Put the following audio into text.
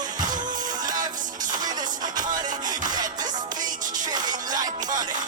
Life's sweet as honey. Yeah, this beach treat me like money.